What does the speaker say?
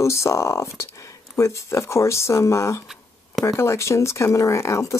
Soft, with, of course, some Recollections coming around out the